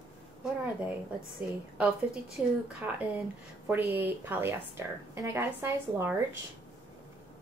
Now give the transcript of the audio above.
What are they? Let's see. Oh, 52 cotton, 48 polyester. And I got a size large.